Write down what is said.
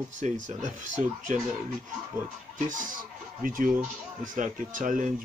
Say it's an episode generally, but this video is like a challenge.